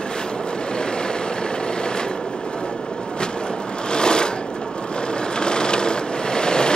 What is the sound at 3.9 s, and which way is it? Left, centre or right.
Sewing machine, left.